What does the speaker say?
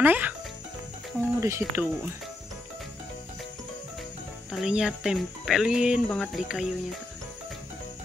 Mana ya? Oh, di situ. Talinya tempelin banget di kayunya tuh.